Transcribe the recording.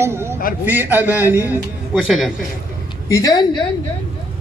في أمان وسلام. إذن.